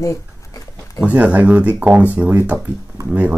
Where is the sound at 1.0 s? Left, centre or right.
Centre.